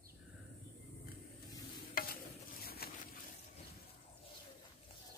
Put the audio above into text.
(no speech)